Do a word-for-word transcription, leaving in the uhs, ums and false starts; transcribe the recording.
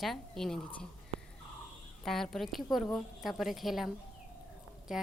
চা এনে দিচ্ছে। তারপরে কী করব, তারপরে খেলাম। চা।